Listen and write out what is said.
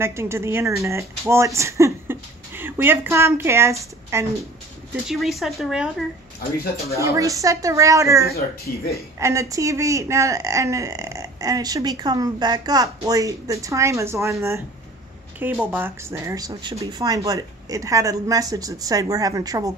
Connecting to the internet. Well, it's we have Comcast, and did you reset the router? I reset the router. You reset the router. This is our TV. And the TV now, and it should be coming back up. Well, the time is on the cable box there, so it should be fine. But it had a message that said we're having trouble.